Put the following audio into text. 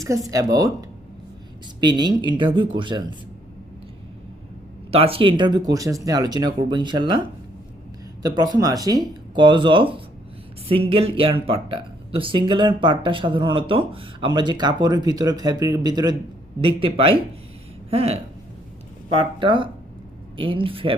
Discuss about spinning interview questions. তো আজকে interview questions নিয়ে আলোচনা করবো ইনশাল্লাহ। তো প্রথমে আসি cause of single yarn পাট্টা। তো সিঙ্গেল ইয়ার্ন পাট্টা সাধারণত আমরা যে কাপড়ের ভিতরে, ফ্যাব্রিকের ভিতরে দেখতে পাই, হ্যাঁ, পাট্টা ইন।